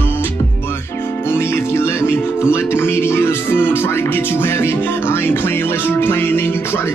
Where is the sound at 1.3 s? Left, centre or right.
Left.